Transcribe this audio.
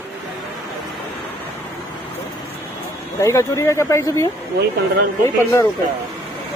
दही कचौरी का क्या प्राइस है भैया? वही 15। वही 15 रुपये।